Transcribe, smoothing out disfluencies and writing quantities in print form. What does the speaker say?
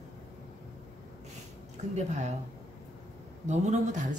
근데 봐요. 너무너무 다르죠.